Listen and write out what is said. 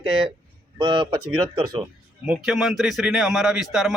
કે પછી વિરોધ કરશો? મુખ્યમંત્રીશ્રીને અમારા વિસ્તારમાં.